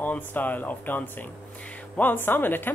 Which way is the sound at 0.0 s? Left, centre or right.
Left.